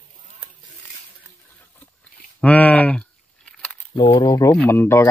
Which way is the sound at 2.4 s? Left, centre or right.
Centre.